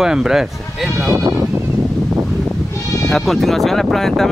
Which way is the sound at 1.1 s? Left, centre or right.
Right.